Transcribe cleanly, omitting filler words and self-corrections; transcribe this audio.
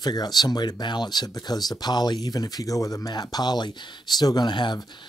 Figure out some way to balance it, because the poly, even if you go with a matte poly, still going to have